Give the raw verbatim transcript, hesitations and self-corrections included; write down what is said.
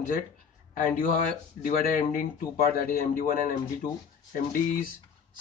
Z, and you have divided M D in two parts, that is M D one and M D two. M D is